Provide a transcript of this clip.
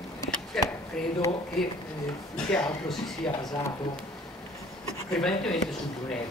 Però credo che più che altro si sia basato prevalentemente sul Brunello.